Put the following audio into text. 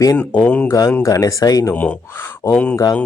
ওং গাং গণেশাই নমো, ওং গাং।